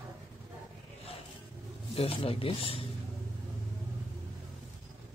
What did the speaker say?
Just like this.